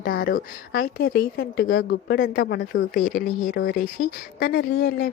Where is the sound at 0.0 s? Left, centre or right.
Left.